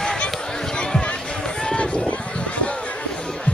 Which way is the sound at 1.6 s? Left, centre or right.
Left.